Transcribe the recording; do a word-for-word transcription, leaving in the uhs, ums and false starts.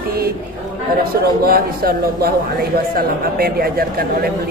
Rasulullah Shallallahu Alaihi Wasallam, apa yang diajarkan oleh beliau.